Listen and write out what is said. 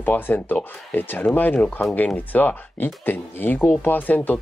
JAL マイルの還元率は 1.25%